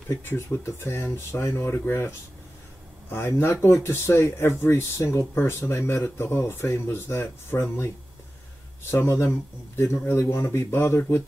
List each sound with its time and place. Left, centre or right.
0.2 s speech: left
8.9 s speech: left